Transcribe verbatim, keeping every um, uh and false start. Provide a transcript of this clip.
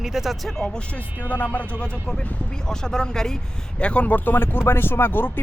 নিতে চাচ্ছেন, অবশ্যই স্ক্রিনে দেওয়া নাম্বারে যোগাযোগ করবেন। খুবই অসাধারণ গাড়ি। এখন বর্তমানে কুরবানির সময় গরুটি।